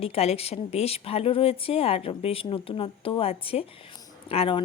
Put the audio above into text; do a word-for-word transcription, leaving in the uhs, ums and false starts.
Collection বেশ ভালো রয়েছে আর বেশ নতুনত্বও আছে। আর।